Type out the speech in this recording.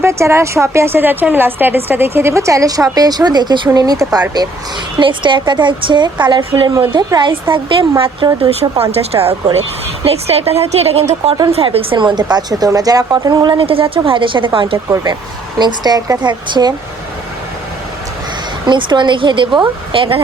যারা শপে আসে যাচ্ছে, আমি লাস্ট অ্যাড্রেসটা দেখিয়ে দেবো, চাইলে শপে এসেও দেখে শুনে নিতে পারবে। নেক্সট একটা থাকছে কালারফুলের মধ্যে, প্রাইস থাকবে মাত্র 250 টাকা করে। নেক্সট একটা থাকছে, এটা কিন্তু কটন ফ্যাব্রিক্সের মধ্যে পাচ্ছ তোমরা। যারা কটনগুলো নিতে যাচ্ছ, ভাইদের সাথে কন্ট্যাক্ট করবে। নেক্সট একটা থাকছে, নেক্সট ওয়ান দেখিয়ে দেবো। একটা।